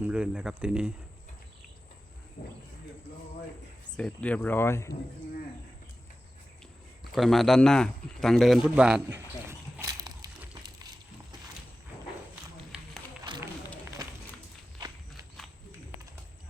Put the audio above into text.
รื่นแล้วครับทีนี้ เสร็จเรียบร้อย ค่อยมาด้านหน้าทางเดินฟุตบาท